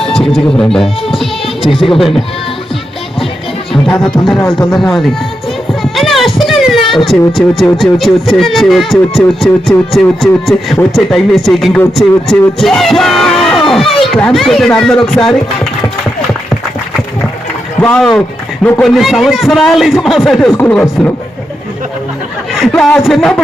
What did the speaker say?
చిక్క చిక్క ఫ్రెండ్, చిక్క చిక్క ఫ్రెండ్. దాదా, తొందర రావాలి, తొందర రావాలి. వచ్చే వచ్చే వచ్చే వచ్చే వచ్చే వచ్చే వచ్చే వచ్చే వచ్చే వచ్చే వచ్చే వచ్చే వచ్చే వచ్చే వచ్చే, టైం వేస్ట్ చేయకు ఇంకా. వచ్చే వచ్చే వచ్చే. క్లాప్స్ కొట్టండి అందరు ఒకసారి. వావ్, నువ్వు కొన్ని సంవత్సరాల నుంచి మా సండే స్కూల్కి వస్తున్నావు. నా చిన్నప్పుడు.